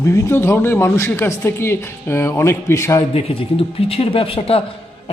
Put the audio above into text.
বিভিন্ন ধরনের মানুষের কাছ থেকে অনেক পেশায় দেখেছি, কিন্তু পিঠের ব্যবসাটা।